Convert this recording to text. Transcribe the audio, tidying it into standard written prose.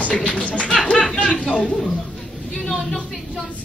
Absolutely fantastic. Oh, you keep got a woman. You know nothing, John.